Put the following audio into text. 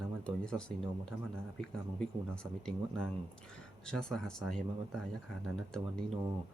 Vaṇṇavanto yasassino, modamānā abhikkāmuṃ bhikkhūnaṃ samitiṃ vanaṃ. Chasahassā hemavatā yakkhā nānattavaṇṇino,